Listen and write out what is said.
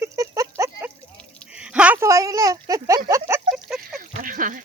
হ্যাঁ, সবাই মিলে।